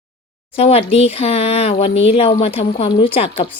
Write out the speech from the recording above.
สวัสดีค่ะ วันนี้เรามาทำความรู้จักกับ